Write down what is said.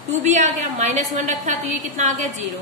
2 भी आ गया, -1 रखा तो ये कितना आ गया 0।